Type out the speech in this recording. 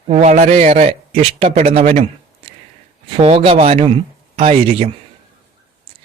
വളരെയേറെ ഇഷ്ടപ്പെടുന്നവനും ഭോഗവാനും ആയിരിക്കും.